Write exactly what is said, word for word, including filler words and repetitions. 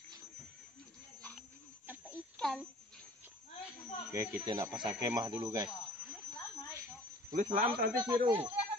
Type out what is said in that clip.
Dapat ikan. Okey, kita nak pasang kemah dulu guys. Boleh selam nanti Ciru.